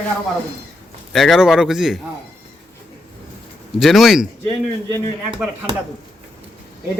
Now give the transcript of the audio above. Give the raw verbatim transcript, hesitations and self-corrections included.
এগারো বারো কেজি। এগারো বারো কেজি। হ্যাঁ। Genuine? Genuine, genuine, একবারে ঠান্ডা দুধ। এটা।